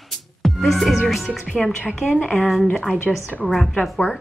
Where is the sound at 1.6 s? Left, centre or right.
Centre.